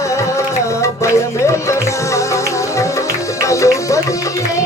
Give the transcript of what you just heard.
భయమేలరా, నలుబది.